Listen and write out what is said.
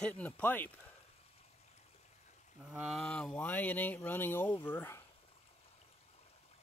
Hitting the pipe. Why it ain't running over?